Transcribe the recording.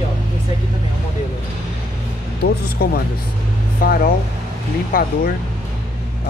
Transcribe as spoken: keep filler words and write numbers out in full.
Ó, esse aqui também é um modelo. Todos os comandos. Farol, limpador.